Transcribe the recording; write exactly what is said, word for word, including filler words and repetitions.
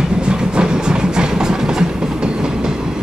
(no speech)